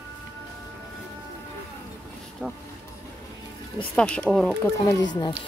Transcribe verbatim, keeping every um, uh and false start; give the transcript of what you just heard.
شفتوا خمسطاش اورو تسعة وتسعين.